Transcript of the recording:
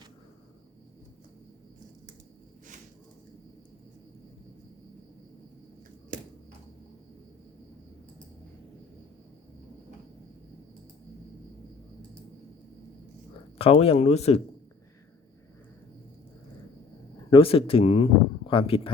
เขายังรู้สึกถึงความผิดพ